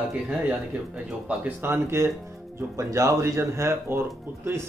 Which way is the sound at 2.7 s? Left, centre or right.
Right.